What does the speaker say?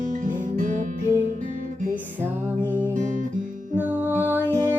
내 눈앞에 글썽인 너의.